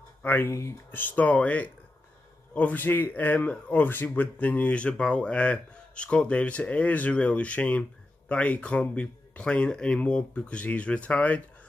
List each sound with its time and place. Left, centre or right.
0.2 s speech: left
0.5 s speech: left
0.9 s speech: left